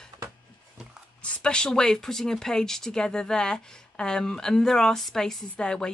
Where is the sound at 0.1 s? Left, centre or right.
Right.